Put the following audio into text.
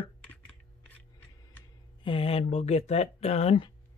And we'll get that done.